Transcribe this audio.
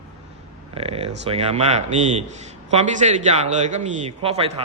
สวยงามมากนี่ความพิเศษอีกอย่างเลยก็มีครอบไฟท้าย